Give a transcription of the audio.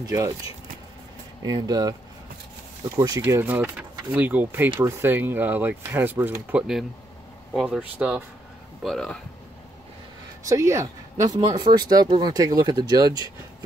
Judge. And of course you get another legal paper thing like Hasbro's been putting in all their stuff. But so yeah, nothing much. First up, we're going to take a look at the Judge.